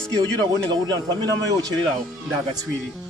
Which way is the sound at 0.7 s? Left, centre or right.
Centre.